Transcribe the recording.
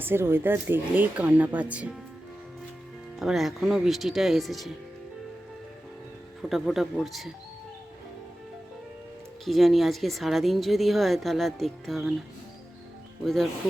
Weather দেখলেই কান্না পাচ্ছে। আবার এখনও বৃষ্টিটা এসেছে, ফোঁটা ফোঁটা পড়ছে। কি জানি আজকে সারাদিন যদি হয় তাহলে আর দেখতে হবে না। ওয়েদার খুব।